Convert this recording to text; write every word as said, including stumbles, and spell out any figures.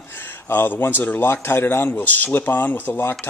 Uh, the ones that are Loctited on will slip on with the Loctite.